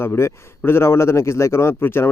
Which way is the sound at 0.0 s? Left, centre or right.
Left.